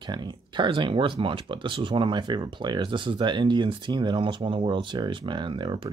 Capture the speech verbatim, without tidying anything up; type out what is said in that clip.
Kenny. Cards ain't worth much, but this was one of my favorite players. This is that Indians team that almost won the World Series, man. They were pretty.